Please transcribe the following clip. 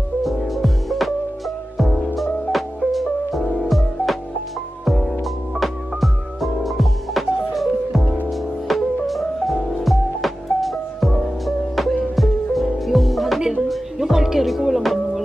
Yung hand carry ko walang ano,